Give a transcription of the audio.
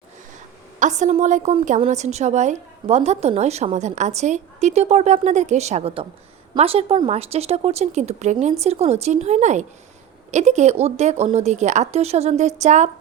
আসসালামু আলাইকুম, কেমন আছেন সবাই? বন্ধ্যাত্ব নয়, সমাধান আছে তৃতীয় পর্বে আপনাদেরকে স্বাগতম। মাসের পর মাস চেষ্টা করছেন কিন্তু প্রেগনেন্সির কোনো চিহ্নই নাই। এদিকে উদ্বেগ, অন্যদিকে আত্মীয় স্বজনদের চাপ।